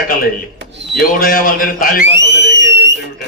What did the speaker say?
ಹಾಕಲ್ಲ ಇಲ್ಲಿ. ఎవడయ్య వాళ్ళ దగ్గర, ತಾಲಿಬಾನ್ వాళ్ళ ಹೇಗೆ ಇದೆ ಅಂತ ಹೇಳ್ಬಿಟ್ಟು.